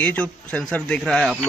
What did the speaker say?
ये जो सेंसर देख रहा है आप लोग।